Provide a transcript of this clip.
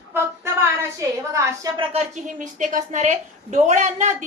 फक्त 1200. हे बघा, अशा प्रकारची ही मिस्टेक असणार आहे. डोळ्यांना.